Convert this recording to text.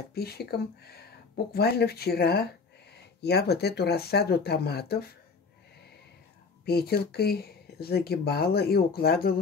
Подписчикам. Буквально вчера я вот эту рассаду томатов петелкой загибала и укладывала.